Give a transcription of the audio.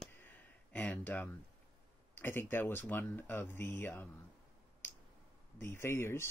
And I think that was one of the failures.